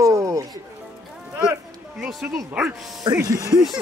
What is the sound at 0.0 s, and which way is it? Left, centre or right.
Music, right.